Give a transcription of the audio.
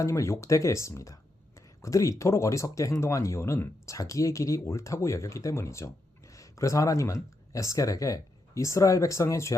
하나님을 욕되게 했습니다. 그들이 이토록 어리석게 행동한 이유는 자기의 길이 옳다고 여겼기 때문이죠. 그래서 하나님은 에스겔에게 이스라엘 백성의